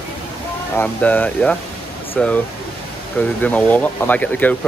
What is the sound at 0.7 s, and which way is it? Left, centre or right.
Speech, centre.